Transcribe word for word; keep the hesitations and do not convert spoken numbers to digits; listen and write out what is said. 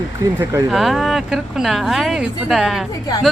크림 색깔이라고. 아, 그렇구나. 아이, 이쁘다.